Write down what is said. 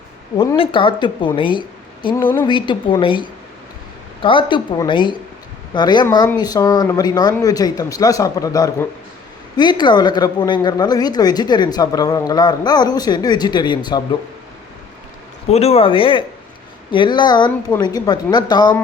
ஒன்று காட்டு பூனை, இன்னொன்று வீட்டு பூனை. காட்டு பூனை நிறைய மாமிசம் அந்த மாதிரி நான்வெஜ் ஐட்டம்ஸ்லாம் சாப்பிட்றதா இருக்கும். வீட்டில் வளர்க்குற பூனைங்கிறனால வீட்டில் வெஜிடேரியன் சாப்பிட்றவங்களா இருந்தால் அதுவும் சேர்ந்து வெஜிடேரியன் சாப்பிடும். பொதுவாகவே எல்லா ஆண் பூனைக்கும் பார்த்திங்கன்னா தான்.